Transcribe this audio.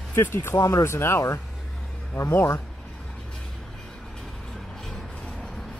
50 kilometers an hour or more.